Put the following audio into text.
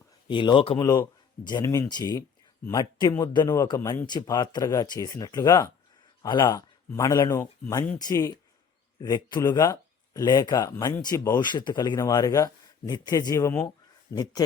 ఈ లోకములో జన్మించి మట్టి ముద్దను ఒక మంచి పాత్రగా చేసినట్లుగా, అలా మనలను మంచి వ్యక్తులుగా లేక మంచి భవిష్యత్తు కలిగిన వారుగా నిత్య జీవము, నిత్య.